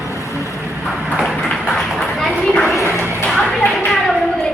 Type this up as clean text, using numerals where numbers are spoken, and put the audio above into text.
நன்றி. சாப்பிடக்கூடாத உணவுகளை.